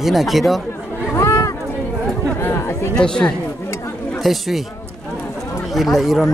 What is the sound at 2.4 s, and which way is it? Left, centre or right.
Speech, left.